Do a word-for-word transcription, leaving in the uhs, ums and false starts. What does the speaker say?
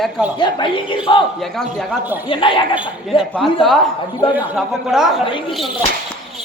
ஏக்காலம். ஏ பையங்கிருப்போ. ஏகாந்தம் ஏகாந்தம். என்ன ஏகாந்தம்? என்ன பார்த்தா கண்டிப்பா கூட. பயங்கி சொல்றோம்.